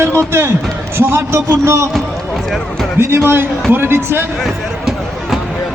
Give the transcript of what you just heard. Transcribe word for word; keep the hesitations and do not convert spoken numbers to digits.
মধ্যে সৌহার্দ্যপূর্ণ বিনিময় করে নিচ্ছে।